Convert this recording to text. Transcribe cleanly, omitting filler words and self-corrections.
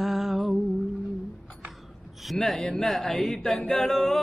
என்ன என்ன ஐட்டங்களோ.